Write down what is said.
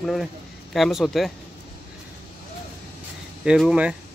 Campus होते हैं। ये रूम है।